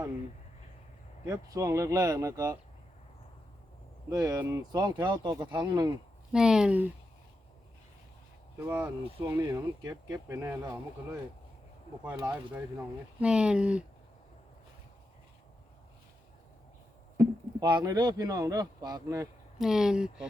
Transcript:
เก็บช่วงแรกๆนะก็ได้อันสองแถวต่อกระถางหนึ่ง แม่น แต่ว่าอันช่วงนี้นะมันเก็บไปแน่แล้วมันก็เลยบ่ค่อยหลายไปได้พี่น้องเนี่ย แม่น ฝากในอยเด้อพี่น้องเด้อฝากในอย แม่น ขอบ